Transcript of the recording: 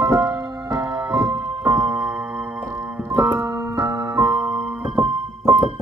(no speech)